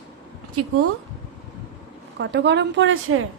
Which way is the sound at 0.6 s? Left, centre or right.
Right.